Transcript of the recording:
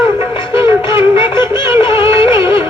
ఇంకెన్నటికీ నేనే.